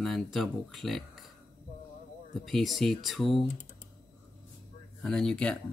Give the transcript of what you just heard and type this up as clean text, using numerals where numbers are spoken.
And then double click the PCTool, and then you get